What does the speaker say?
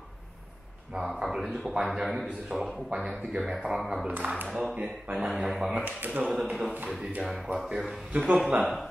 Nah, kabelnya cukup panjang, ini bisa colok panjang 3 meteran kabelnya. Oke, panjang banget. Betul, betul, betul. Jadi jangan khawatir. Cukup lah.